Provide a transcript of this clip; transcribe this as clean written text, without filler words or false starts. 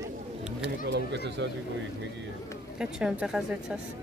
მგონი ყველა უკეთესად იყო იქ მიგია. გაჩვენებთ ახლა ზეცას.